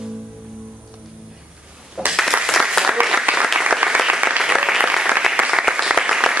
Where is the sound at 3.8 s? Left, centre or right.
Right.